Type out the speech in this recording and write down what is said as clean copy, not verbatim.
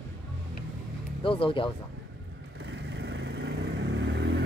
どうぞ、ギャオさん。